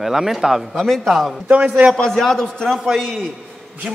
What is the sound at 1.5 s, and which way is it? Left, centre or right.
Speech, right.